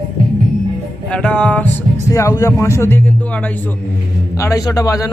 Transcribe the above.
একটা সেই আহুজা 500 দিয়ে কিন্তু 250টা বাজানো।